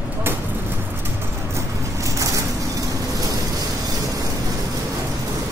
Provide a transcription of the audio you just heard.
(no speech)